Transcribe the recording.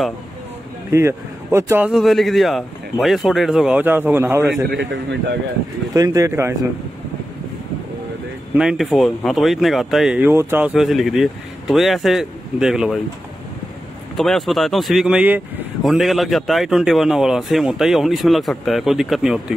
ठीक है, और 400 रुपये लिख दिया भाई, 100-150 का हो, 400 का ना हो वैसे। रेट भी मिटा गया। तो इन रेट कहाँ है इसमें? 94। हाँ तो भाई इतने का आता है ये, वो 400 ऐसे लिख दिए। तो भाई ऐसे देख लो भाई। तो भाई आपसे बता देता हूँ, सिविक में ये होंडे का लग जाता है, i20 वरना वाला सेम होता है, ये इसमें लग सकता है, कोई दिक्कत नहीं होती।